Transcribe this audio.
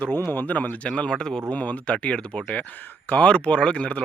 ரூமை வந்து நம்ம இந்த ஜன்னல் மட்டத்துக்கு ஒரு ரூமை வந்து தட்டி எடுத்து போட்டு கார் போகிற அளவுக்கு இந்த இடத்துல.